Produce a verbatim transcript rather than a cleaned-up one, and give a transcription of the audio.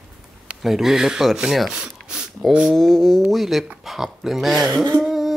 ไหนดูเล็บเปิดปะเนี่ย โอ้ยเล็บพับเลยแม่เอ้